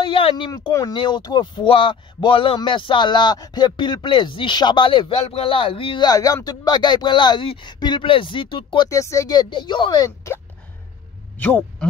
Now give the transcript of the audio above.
Maryani m konnen otrefwa, bò lanmè sa la, se pil plezi, Shabba Level pran lari, Raram tout bagay pran lari, pil plezi, tout kote se gede. Yo men, yo.